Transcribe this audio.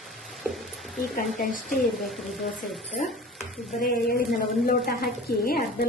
ಈ ಕಂಟೆನ್ಸ್ಟಿ ಇರಬೇಕು ರೀ ದೋಸೆ ಹಿಟ್ಟು. ಬರೀ ಹೇಳಿದ್ನಲ್ಲ, ಒಂದು ಲೋಟ ಅಕ್ಕಿ ಅರ್ಧ.